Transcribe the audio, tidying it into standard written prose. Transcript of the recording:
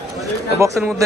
বক্সের মধ্যে।